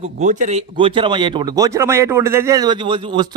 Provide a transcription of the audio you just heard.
గోచరమయ్యేటువంటిది అయితే అది వస్తువు.